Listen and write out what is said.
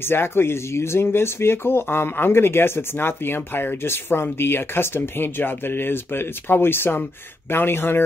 Exactly is using this vehicle. I'm going to guess it's not the Empire just from the custom paint job that it is, but it's probably some bounty hunter.